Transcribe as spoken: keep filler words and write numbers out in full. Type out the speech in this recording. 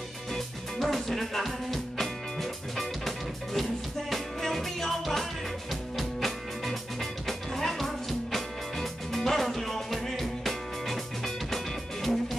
Mercy tonight. Everything will be alright. Have mercy, mercy on me. You